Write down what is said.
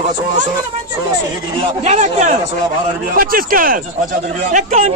1600, 1601 रुपया, 11 कर, 16 12 रुपया, 25 कर, 50 रुपया। 51।